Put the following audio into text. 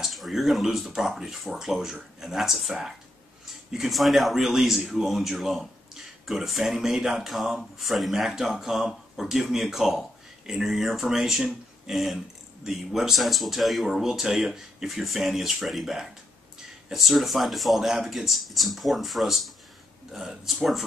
Or you're going to lose the property to foreclosure, and that's a fact. You can find out real easy who owns your loan. Go to FannieMae.com, FreddieMac.com, or give me a call. Enter your information, and the websites will tell you or will tell you if your Fannie is Freddie backed. At Certified Default Advocates, it's important for us. It's important for